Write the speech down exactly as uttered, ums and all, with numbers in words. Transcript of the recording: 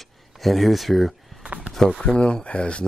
and who through though criminal has